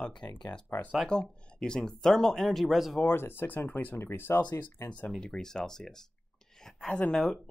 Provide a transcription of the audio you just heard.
Okay, gas power cycle using thermal energy reservoirs at 627 degrees Celsius and 70 degrees Celsius. As a note,